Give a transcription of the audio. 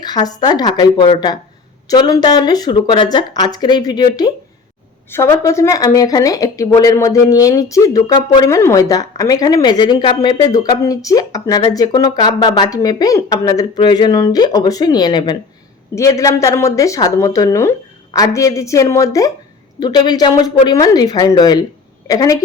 খাস্তা ঢাকাই পরোটা। চলুন তাহলে শুরু করা যাক আজকের এই ভিডিওটি। সবার প্রথমে আমি এখানে একটি বোলের মধ্যে নিয়ে নিচ্ছি 2 কাপ পরিমাণ ময়দা। আমি এখানে মেজারিং কাপ মেপে 2 কাপ নিচ্ছি, আপনারা যে কোনো কাপ বা বাটি মেপে আপনাদের প্রয়োজন অনুযায়ী অবশ্যই নিয়ে নেবেন। দিয়ে দিলাম তার মধ্যে স্বাদ মতো নুন, আর দিয়ে দিচ্ছি এর মধ্যে 2 টেবিল চামচ পরিমাণ রিফাইন্ড অয়েল। এখানে।